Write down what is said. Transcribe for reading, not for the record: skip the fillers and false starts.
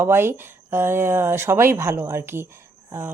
সবাই ভালো আর কি।